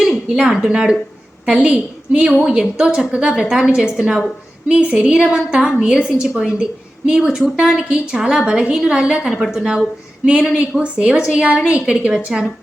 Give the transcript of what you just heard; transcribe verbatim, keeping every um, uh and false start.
ఇలా అంటున్నాడు, తల్లి, నీవు ఎంతో చక్కగా వ్రతాన్ని చేస్తున్నావు. నీ శరీరమంతా నీరసించిపోయింది. నీవు చూడటానికి చాలా బలహీనురాలిలా కనపడుతున్నావు. నేను నీకు సేవ చేయాలనే ఇక్కడికి వచ్చాను.